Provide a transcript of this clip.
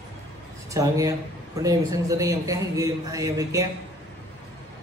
Chào anh em, hôm nay mình sẽ hướng dẫn anh em cách hack game AEW.